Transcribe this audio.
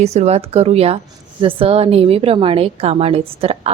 सुरुवात करूया जसं नेहमीप्रमाणे कामानेच. तर.